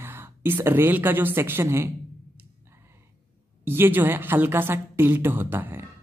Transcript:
इस रेल का जो सेक्शन है ये जो है हल्का सा टिल्ट होता है।